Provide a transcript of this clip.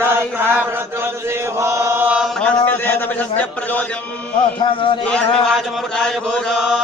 ప్రజోతిం.